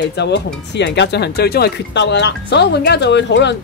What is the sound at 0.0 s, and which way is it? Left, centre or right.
Speech, left.